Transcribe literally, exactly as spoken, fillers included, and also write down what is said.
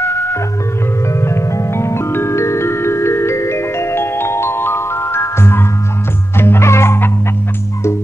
(no speech)